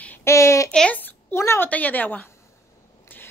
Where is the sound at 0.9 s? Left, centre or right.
Left.